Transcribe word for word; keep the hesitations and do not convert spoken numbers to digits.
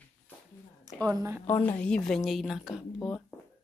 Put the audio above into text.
Ona, ona hii venye inakaa poa.